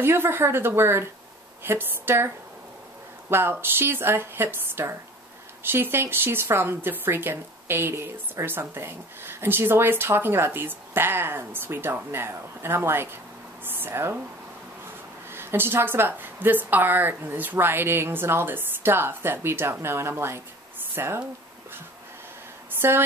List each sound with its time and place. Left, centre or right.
0.0 s speech: right
15.3 s speech: right
22.8 s a woman's voice: right